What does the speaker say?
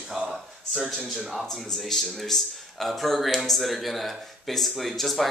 Call it search engine optimization. There's programs that are gonna basically, just by